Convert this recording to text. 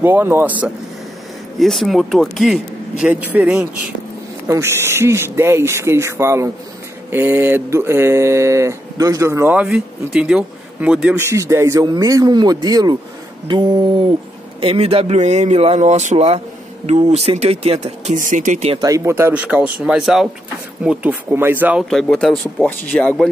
Igual a nossa. Esse motor aqui já é diferente. É um X10 que eles falam. É 229, entendeu? Modelo X10. É o mesmo modelo do MWM lá nosso lá do 180, 15180. Aí botaram os calços mais altos, o motor ficou mais alto, aí botaram o suporte de água.